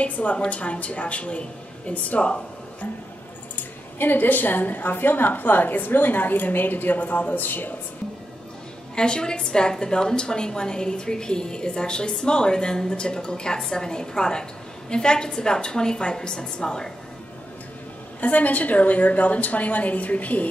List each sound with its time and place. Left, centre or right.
0.0 s a woman's voice: left
3.5 s a woman's voice: left
8.9 s a woman's voice: centre
18.2 s a woman's voice: left